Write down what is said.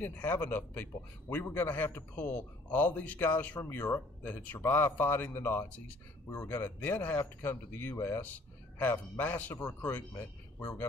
Didn't have enough people. We were going to have to pull all these guys from Europe that had survived fighting the Nazis. We were going to then have to come to the U.S., have massive recruitment. We were going